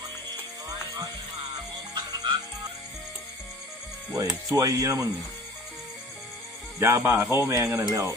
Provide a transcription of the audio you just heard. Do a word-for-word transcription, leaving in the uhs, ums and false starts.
เว้ยซวยดีนะมึงนี่ ยาบ้าเขาแมงกันนั่นแล้ว